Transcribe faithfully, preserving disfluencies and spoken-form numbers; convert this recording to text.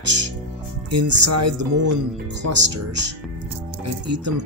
Inside the mullein clusters and eat them.